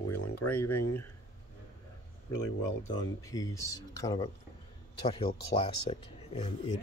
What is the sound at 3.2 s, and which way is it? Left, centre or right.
Speech, centre.